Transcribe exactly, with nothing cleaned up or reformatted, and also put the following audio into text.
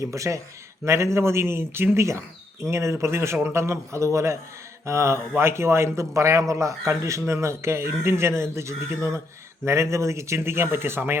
പക്ഷേ നരേന്ദ്രമോദി ഇനി ചിന്തിക്കണം, ഇങ്ങനെ ഒരു പ്രതിപക്ഷം ഉണ്ടെന്നും അതുപോലെ വായ്ക്ക് വാ എന്തും പറയാമെന്നുള്ള കണ്ടീഷനിൽ നിന്ന് ഇന്ത്യൻ ജനം എന്ത് ചിന്തിക്കുന്നുവെന്ന് നരേന്ദ്രമോദിക്ക് ചിന്തിക്കാൻ പറ്റിയ സമയം.